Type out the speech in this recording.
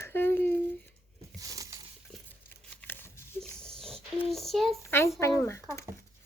І ще Я не понимаю.